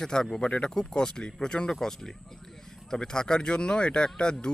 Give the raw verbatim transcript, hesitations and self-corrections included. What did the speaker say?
থাকবো, বাট এটা খুব কস্টলি, প্রচণ্ড কস্টলি। তবে থাকার জন্য এটা একটা।